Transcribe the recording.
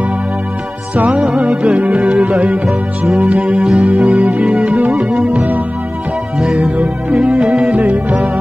सागरलाई चुमिलिनु मेरो।